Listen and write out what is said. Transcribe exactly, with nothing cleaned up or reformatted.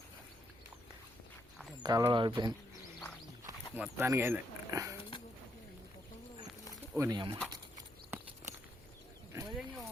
కాలువ అయిపోయింది మొత్తానికి అయితే. ఓ నీ అమ్మ.